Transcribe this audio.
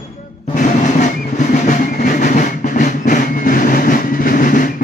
(no speech)